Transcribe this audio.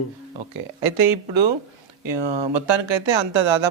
Okay. అయితే ఇప్పుడు మొత్తానికైతే అంత దాదాపు.